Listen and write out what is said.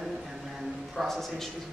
And then you process HTTP.